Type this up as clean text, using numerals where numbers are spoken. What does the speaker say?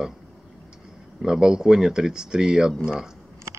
На балконе 33,1.